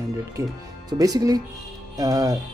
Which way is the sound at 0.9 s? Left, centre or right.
Centre.